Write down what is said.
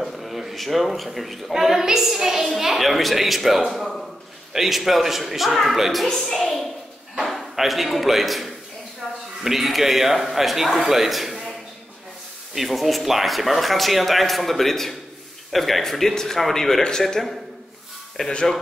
Even zo, ga ik even de andere. Maar we missen er één, hè? Ja, we missen één spel. Eén spel is niet compleet. We missen één. Hij is niet compleet. Meneer Ikea, hij is niet compleet. In ieder geval volgens plaatje. Maar we gaan het zien aan het eind van de brit. Even kijken, voor dit gaan we die weer recht zetten. En dan zo.